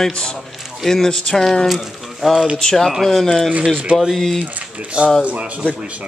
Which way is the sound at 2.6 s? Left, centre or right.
Centre.